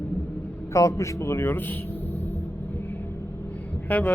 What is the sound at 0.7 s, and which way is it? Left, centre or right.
Speech, left.